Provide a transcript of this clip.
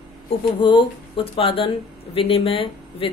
उपभोग, उत्पादन, विनिमय,